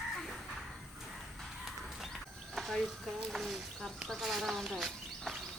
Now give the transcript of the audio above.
പഴുക്കണം, കറുത്ത കളറാവണ്ടേ.